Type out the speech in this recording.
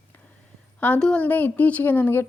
ಅದು ಅಲ್ಲದೆ ಇತ್ತೀಚೆಗೆ ನನಗೆ.